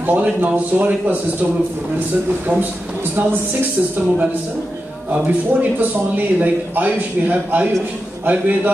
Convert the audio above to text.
Call it now Sowa Rigpa system of medicine. It's now the sixth system of medicine. Before it was only like Ayush, we have Ayush, Ayurveda.